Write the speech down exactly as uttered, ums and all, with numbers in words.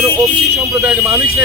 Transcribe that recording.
OBC সম্প্রদায়ের মানুষ।